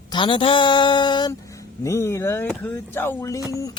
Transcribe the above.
ทานทานนี่เลยคือเจ้าลิง